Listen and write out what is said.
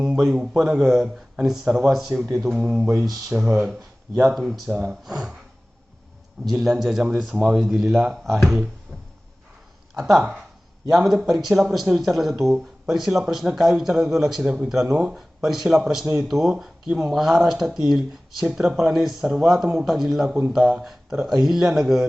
मुंबई उपनगर आणि सर्वात शेवटी येतो मुंबई शहर. या तुमच्या जिल्ह्यांच्या याच्यामध्ये समावेश दिलेला आहे. आता यामध्ये परीक्षेला प्रश्न विचारला जातो. परीक्षेला प्रश्न काय विचारला जातो लक्ष द्या मित्रांनो. परीक्षेला प्रश्न येतो की महाराष्ट्रातील क्षेत्रफळाने सर्वात मोठा जिल्हा कोणता, तर अहिल्यानगर.